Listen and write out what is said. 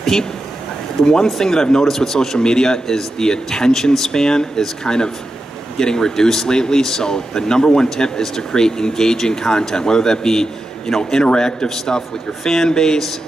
The one thing that I've noticed with social media is the attention span is kind of getting reduced lately. So the number one tip is to create engaging content, whether that be, interactive stuff with your fan base.